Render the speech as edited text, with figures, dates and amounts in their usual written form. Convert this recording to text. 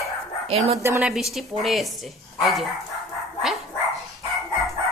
এর মধ্যে মনে হয় বৃষ্টি পড়ে এসছে, এই যে, হ্যাঁ।